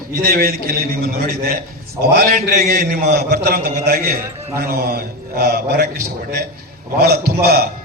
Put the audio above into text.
ಇದೇ ವೇದಿಕೆಯಲ್ಲಿ ನಿಮ್ಮನ್ನು ನೋಡಿದ್ದೆ. ವಾಲಂಟಿಯರ್ಗೆ ನಿಮ್ಮ ಬರ್ತಾರಂತ ಗೊತ್ತಾಗಿ ನಾನು ಬರಕ್ಕೆ ಇಷ್ಟಪಟ್ಟೆ. ಬಹಳ ತುಂಬಾ.